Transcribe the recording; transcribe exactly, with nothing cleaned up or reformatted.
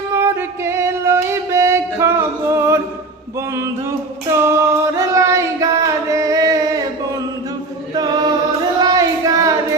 মোর কে লইবে খবর, বন্ধু তোর লাইগা রে, বন্ধু তোর লাইগা রে।